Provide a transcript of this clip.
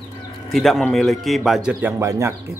Tidak memiliki budget yang banyak.